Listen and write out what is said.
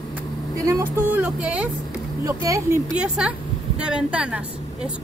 Tenemos todo lo que es limpieza de ventanas.